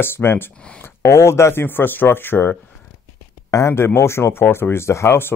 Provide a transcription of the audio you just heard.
Investment, all that infrastructure, and the emotional part of it is the house.